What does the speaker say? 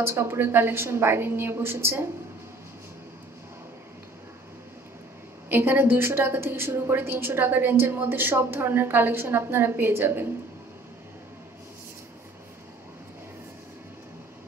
কাপড়ের কালেকশন বাইরে নিয়ে বসেছে। এখানে 200 টাকা থেকে শুরু করে 300 টাকা রেঞ্জের মধ্যে সব ধরনের কালেকশন আপনারা পেয়ে যাবেন।